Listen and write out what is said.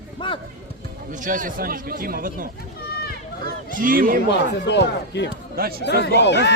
Включайся, Санечка, Тима, в одно. Тіма, це довго. Тім. Дальше. Раз, два, раз,